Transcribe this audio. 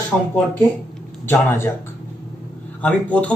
সম্পর্কে জানা যাক। আমি প্রথম।